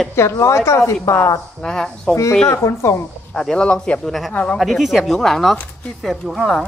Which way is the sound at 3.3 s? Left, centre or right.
Centre.